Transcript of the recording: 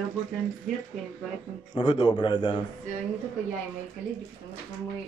Работаем с детками, поэтому Вы добрая, да. Не только я и мои коллеги, потому что мы